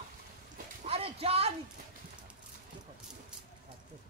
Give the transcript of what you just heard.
ଆରେ ଯା।